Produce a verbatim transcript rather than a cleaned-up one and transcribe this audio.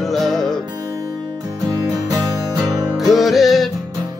Love. Could it?